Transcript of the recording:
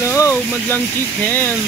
Hello, Madlang Chicken.